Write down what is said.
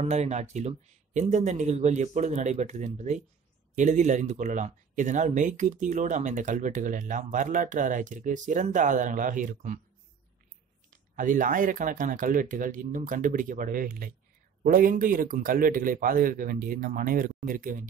மன்னரின் ஆட்சியிலும் எந்தெந்த நிகழ்வுகள் எப்பொழுது நடைபெற்றது என்பதை எளிதில் அறிந்து கொள்ளலாம். இதனால் மெய்கீர்த்திகளோடு அமைந்த கல்வெட்டுகள் எல்லாம் வரலாற்று ஆராய்ச்சிக்கு சிறந்த ஆதாரங்களாக இருக்கும். அதில் ஆயிரக்கணக்கான கல்வெட்டுகள் இன்னும் கண்டுபிடிக்கப்படவே இல்லை. உலகெங்கும் இருக்கும் கல்வெட்டுகளை பாதுகாக்க வேண்டியது நம் அனைவருக்கும் இருக்க வேண்டிய.